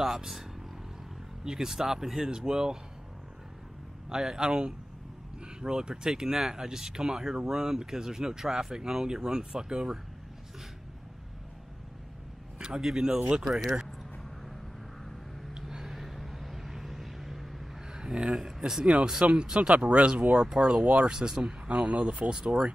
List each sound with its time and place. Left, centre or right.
0.0 s speech: centre
4.1 s speech: centre
12.5 s a sound: right
12.8 s speech: centre
15.6 s vehicle: centre
17.9 s speech: centre
20.4 s speech: centre
21.6 s speech: right